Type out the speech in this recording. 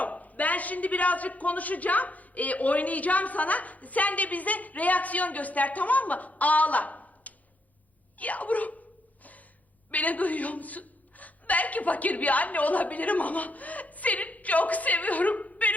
Ben şimdi birazcık konuşacağım, oynayacağım sana. Sen de bize reaksiyon göster, tamam mı? Ağla. Yavrum, beni duyuyor musun? Belki fakir bir anne olabilirim ama seni çok seviyorum. Beni